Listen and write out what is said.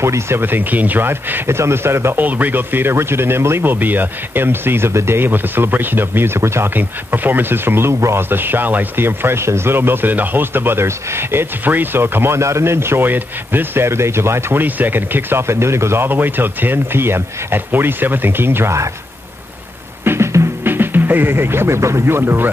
47th and King Drive. It's on the side of the Old Regal Theater. Richard and Emily will be MCs of the day with a celebration of music. We're talking performances from Lou Rawls, the Chi-Lites, The Impressions, Little Milton, and a host of others. It's free, so come on out and enjoy it. This Saturday, July 22nd, kicks off at noon and goes all the way till 10 p.m. at 47th and King Drive. Hey, hey, hey, come here, brother. You're under arrest.